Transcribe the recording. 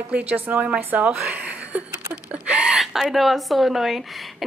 Just knowing myself. I know I'm so annoying.